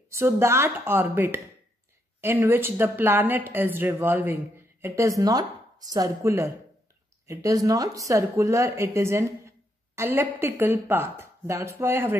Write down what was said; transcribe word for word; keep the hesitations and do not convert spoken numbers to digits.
So that orbit in which the planet is revolving, it is not circular. It is not circular, it is an elliptical path. That's why I have